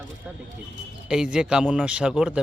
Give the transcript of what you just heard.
এই যে কামনা সাগর।